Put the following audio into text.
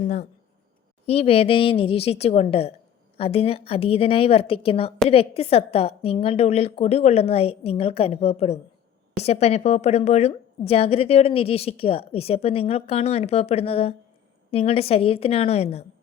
ഈ വേദനയെ നിരീക്ഷിച്ചുകൊണ്ട് അതിന് അതീതനായി വർത്തിക്കുന്ന ഒരു വ്യക്തിസത്ത നിങ്ങളുടെ ഉള്ളിൽ കുടികൊള്ളുന്നതായി നിങ്ങൾക്ക് അനുഭവപ്പെടും. വിശപ്പ് അനുഭവപ്പെടുമ്പോഴും ജാഗ്രതയോടെ നിരീക്ഷിക്കുക, വിശപ്പ് നിങ്ങൾക്കാണോ അനുഭവപ്പെടുന്നത്, നിങ്ങളുടെ ശരീരത്തിനാണോ എന്ന്.